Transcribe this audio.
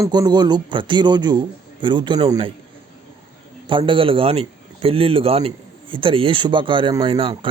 కొనుగోలు ప్రతిరోజు పెరుగుతూనే ఉన్నాయి. పండుగలు కానీ, పెళ్ళిళ్ళు కానీ, ఇతర ఏ శుభకార్యమైనా.